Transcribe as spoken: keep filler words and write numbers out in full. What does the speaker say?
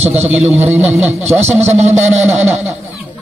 Sa kilong harina. So asa man ka mangutana na?